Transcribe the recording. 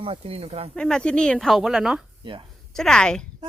มาที่นี่หนึ่งครั้ง ไม่มาที่นี่เฒ่าหมดแล้วเนาะ Yeah. จะได้